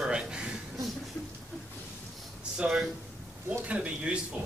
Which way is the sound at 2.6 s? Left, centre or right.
Centre.